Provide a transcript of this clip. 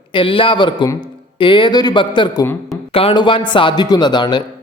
എല്ലാവർക്കും ഏതൊരു ഭക്തർക്കും കാണുവാൻ സാധിക്കുന്നതാണ്.